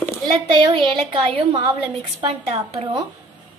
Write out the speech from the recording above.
வெல்லத்தையும் ஏலக்காயும் மாவில் மிக்ஸ் பண்ணிட்ட அப்புறம்.